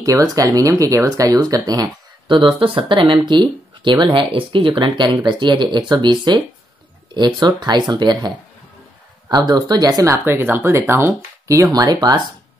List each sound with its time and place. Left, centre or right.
0.0 s speech: right
2.2 s speech: right
9.3 s speech: right
10.1 s speech: right
11.7 s speech: right